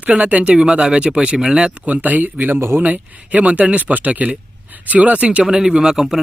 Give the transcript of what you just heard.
शेतकऱ्यांना त्यांच्या विमा दाव्याचे पैसे मिळण्यात कोणताही विलंब होऊ नये, हे मंत्र्यांनी स्पष्ट केले. शिवराज सिंग चौहान यांनी विमा कंपन्यांना.